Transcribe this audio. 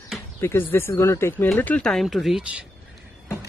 because this is going to take me a little time to reach.